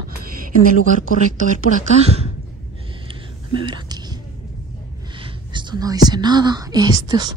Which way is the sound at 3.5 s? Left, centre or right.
Centre.